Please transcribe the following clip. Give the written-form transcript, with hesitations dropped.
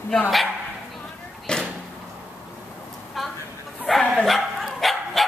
9, 7.